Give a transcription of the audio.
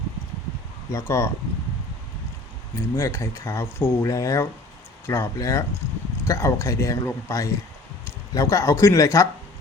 แล้วก็ ในเมื่อไข่ขาวฟูแล้วกรอบแล้ว ก็เอาไข่แดงลงไป แล้วก็เอาขึ้นเลยครับ